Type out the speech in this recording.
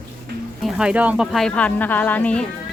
นี่หอยดองประภัยพันธ์นะคะร้านนี้